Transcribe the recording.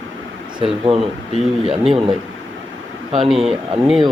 Cell phone, TV అన్నీ ఉన్నాయి. కానీ అన్నీ.